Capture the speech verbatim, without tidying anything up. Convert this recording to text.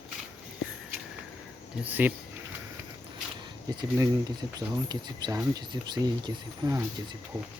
เจ็ดสิบ เจ็ดสิบหนึ่งเจ็ดสิบสองเจ็ดสิบสามเจ็ดสิบสี่เจ็ดสิบห้าเจ็ดสิบหก